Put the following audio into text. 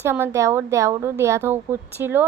আমার দেওরও দেওয়া থাওয়া করছিল।